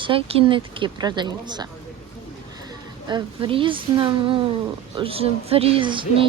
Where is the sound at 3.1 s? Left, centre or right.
Centre.